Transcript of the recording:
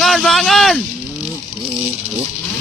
Bangon, bangon!